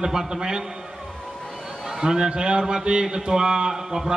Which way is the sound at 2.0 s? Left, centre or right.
Centre.